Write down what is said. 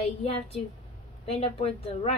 You have to bend upward the right.